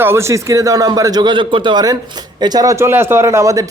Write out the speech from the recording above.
অবশ্যই স্ক্রিনে দেওয়া নাম্বারে যোগাযোগ করতে পারেন। এছাড়াও চলে আসতে পারেন আমাদের।